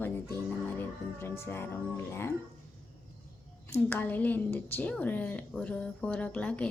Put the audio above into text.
கொஞ்சம் தீர்ந்த மாதிரி இருக்குங்க ஃப்ரெண்ட்ஸ், வேறு ஒன்றும் இல்லை. காலையில் எழுந்திரிச்சி ஒரு 4 o'clock.